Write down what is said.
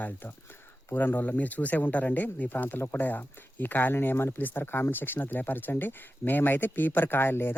కాయలతో పూర్వం రోజుల్లో మీరు చూసే ఉంటారండి. మీ ప్రాంతంలో కూడా ఈ కాయలను ఏమని పిలుస్తారు కామెంట్ సెక్షన్లో తెలియపరచండి. మేమైతే పీపర్ కాయలు లేదా.